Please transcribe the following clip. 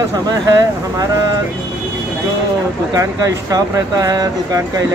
समय है हमारा जो दुकान का स्टॉक रहता है, दुकान का।